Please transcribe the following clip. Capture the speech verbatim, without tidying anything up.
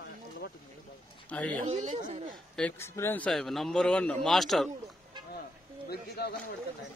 అయ్యా, ఎక్స్పీరియన్స్ అయ్యి number one master.